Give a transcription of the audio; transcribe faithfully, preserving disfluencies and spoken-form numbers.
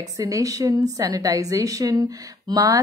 Vaccination, sanitization, mask.